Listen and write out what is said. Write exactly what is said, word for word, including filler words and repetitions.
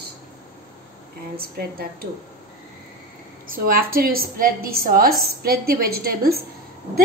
And spread that too. So after you spread the sauce, spread the vegetables.